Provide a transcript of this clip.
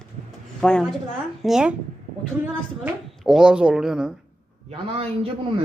Bayağı. Acıdı la. Niye? Oturmuyor lastik oğlum. O kadar zorluyor ha. Yanağı ince bunun.